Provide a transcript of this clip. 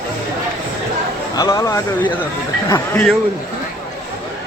હાલો હાલો, આગળ. એવું.